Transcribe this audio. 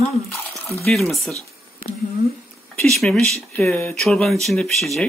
Bir mısır. Pişmemiş, çorbanın içinde pişecek.